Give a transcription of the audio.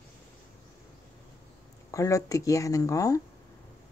걸러뜨기 하는 거.